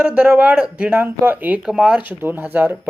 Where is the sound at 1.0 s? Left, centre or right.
Right.